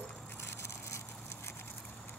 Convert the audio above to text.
(no speech)